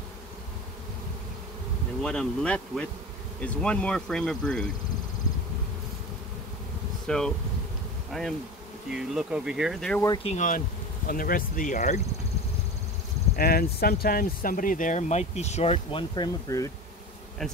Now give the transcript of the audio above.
And what I'm left with is one more frame of brood. So I am, if you look over here, they're working on the rest of the yard. And sometimes somebody there might be short one frame of brood. And